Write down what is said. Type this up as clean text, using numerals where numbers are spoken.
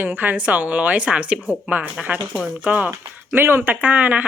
1,236 บาทนะคะ ทุกคนก็ไม่รวมตะกร้านะคะ